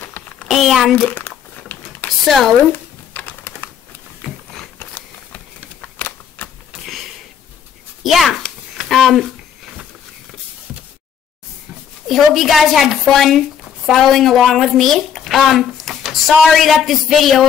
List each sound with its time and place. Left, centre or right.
0.5 s speech: centre
1.0 s crumpling: left
2.2 s speech: centre
3.1 s typing: left
4.7 s a sound: left
5.8 s typewriter: left
8.0 s a sound: centre
12.1 s a woman's voice: centre